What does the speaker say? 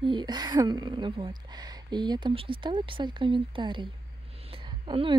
И вот. И я там уж не стала писать комментарий. Ну,